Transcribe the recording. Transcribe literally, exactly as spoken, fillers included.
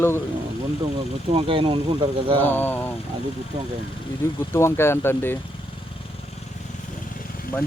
గుంటు గుత్తి వంకాయ వండుకుంటారు కదా, ఆ, అది గుత్తి వంకాయ అండి. ఇది గుత్తి వంకాయ అంటండి. మంచి.